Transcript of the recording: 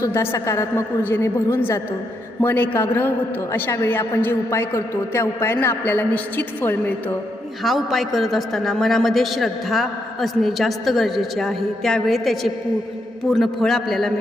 सुद्धा सकारात्मक ऊर्जेने भरून जातं, मन एकाग्र होतं. अशा वेळी आपण जे उपाय करतो त्या उपायांना आपल्याला निश्चित फळ मिळतं. हा उपाय करत असताना मनामध्ये श्रद्धा असणे जास्त गरजेचे आहे. त्यावेळी त्याचे पूर्ण फळ आपल्याला मिळते.